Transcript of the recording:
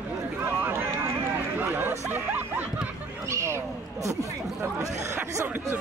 Somebody's.